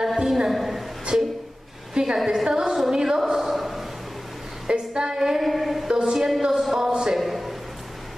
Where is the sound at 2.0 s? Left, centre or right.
Right.